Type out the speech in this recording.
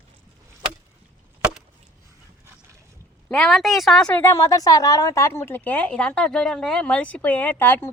మేమంతా ఈ సంవత్సరం ఇదే మొదటిసారి రావడం తాటిముట్లకి. ఇదంతా చూడండి మలిసిపోయే తాటి.